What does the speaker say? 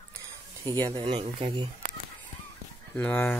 ᱴᱷᱤᱠ ᱜᱮᱭᱟ, ᱟᱫᱚ ᱮᱱᱮ ᱤᱱᱠᱟᱹ ᱜᱮ ᱱᱚᱣᱟ᱾